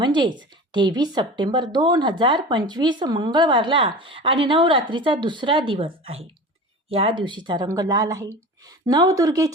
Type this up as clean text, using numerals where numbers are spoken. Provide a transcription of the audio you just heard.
म्हणजेच 23 सप्टेंबर 2025 मंगळवारला आणि नवरात्रीचा दुसरा दिवस आहे. या दिवशीचा रंग लाल आहे. नवदुर्गेच्या.